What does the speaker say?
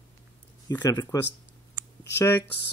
You can request checks.